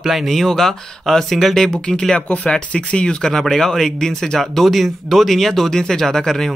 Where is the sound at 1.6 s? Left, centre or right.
Centre.